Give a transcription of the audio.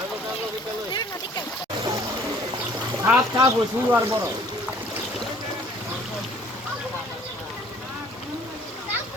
সাপ সাপ ওই শুরু আর বড়।